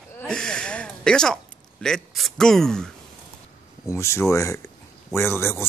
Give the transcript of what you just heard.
行きましょう。 Let's go。面白いお宿でございます。